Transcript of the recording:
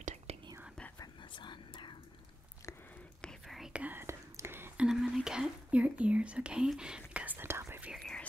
Protecting you a bit from the sun there. Okay, very good. And I'm gonna get your ears, okay? Because the top of your ears